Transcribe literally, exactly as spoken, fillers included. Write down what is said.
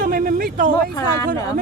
ทำไมมันไม่โต โมคคลานเหรอ?